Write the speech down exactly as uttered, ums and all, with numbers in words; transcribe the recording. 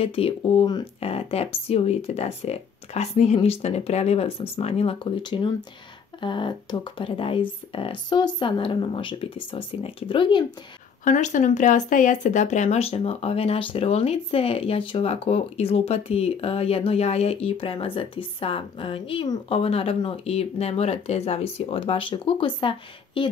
U tepsiju vidite da se kasnije ništa ne preliva, jer sam smanjila količinu tog paradajz sosa, naravno može biti sos i neki drugi. Ono što nam preostaje jeste da premažemo ove naše rolnice. Ja ću ovako izlupati jedno jaje i premazati sa njim. Ovo naravno i ne morate, zavisi od vašeg ukusa. I